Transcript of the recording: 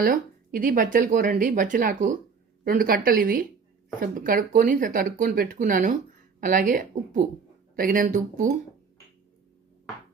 ఇది బచ్చల కూర అండి. బచ్చలాకు 2 కట్టలు ఇవి కడుక్కొని తరుక్కొని పెట్టుకున్నాను. అలాగే ఉప్పు, తగినంత ఉప్పు.